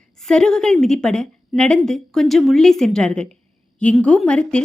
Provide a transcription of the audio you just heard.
சருகுகள் மிதிப்பட நடந்து கொஞ்சம் உள்ளே சென்றார்கள். எங்கோ மரத்தில்.